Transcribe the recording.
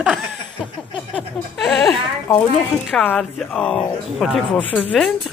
Oh, nog een kaartje. Oh, god, ik word verwend.